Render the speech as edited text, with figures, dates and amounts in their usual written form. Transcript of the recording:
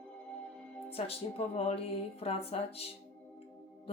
Zacznij powoli wracać.